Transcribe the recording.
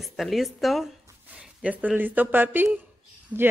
Está listo. ¿Ya estás listo, papi?